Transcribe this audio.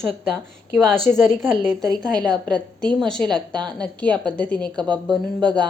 शकता किंवा असे जरी खाल्ले तरी खायला अप्रतिम असे लागता. नक्की या पद्धतीने कबाब बनवून बघा.